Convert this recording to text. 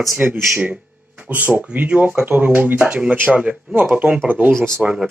Следующий кусок видео, который вы увидите в начале, ну а потом продолжим с вами.